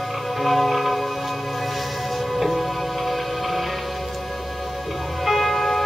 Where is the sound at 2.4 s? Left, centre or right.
Centre.